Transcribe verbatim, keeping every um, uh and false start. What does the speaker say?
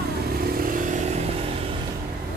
(no speech)